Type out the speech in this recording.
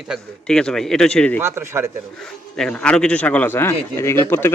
থাকবে। ঠিক আছে ভাই, এটাও ছেড়ে দিই। মাত্র 13.5। দেখেন আরো কিছু ছাগল আছে, হ্যাঁ, এগুলো প্রত্যেকটা।